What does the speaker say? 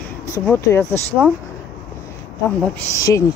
В субботу я зашла, там вообще